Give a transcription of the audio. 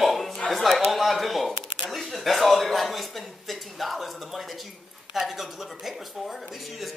It's like online demos. At least you just That's all they are. You ain't spending $15 of the money that you had to go deliver papers for. At least you just.